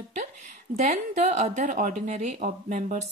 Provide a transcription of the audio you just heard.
Then the other ordinary members.